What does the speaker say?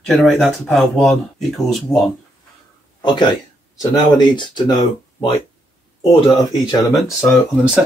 Generate that to the power of 1 equals 1. Okay, so now I need to know my order of each element. So I'm going to set